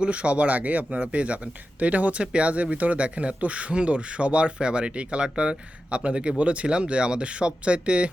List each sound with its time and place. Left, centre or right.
0.0 s speech: right